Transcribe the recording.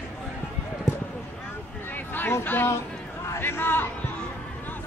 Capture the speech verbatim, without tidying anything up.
Forza!